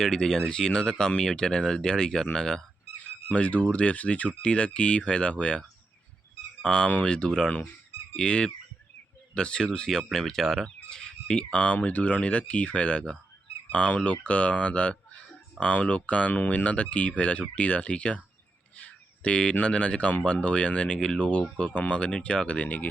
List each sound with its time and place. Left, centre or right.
0.0 s speech: centre
3.2 s speech: left
18.8 s a sound: left
19.6 s speech: left